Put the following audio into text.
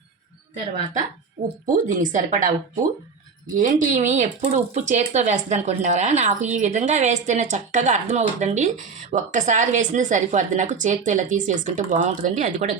తర్వాత ఉప్పు, దీనికి సరిపడా ఉప్పు. ఏంటి ఇవి ఎప్పుడు ఉప్పు చేతితో వేస్తుంది అనుకుంటున్నారా? నాకు ఈ విధంగా వేస్తేనే చక్కగా అర్థమవుతుందండి. ఒక్కసారి వేసింది సరిపోద్ది నాకు. చేతితో ఇలా తీసి వేసుకుంటే బాగుంటుందండి. అది కూడా.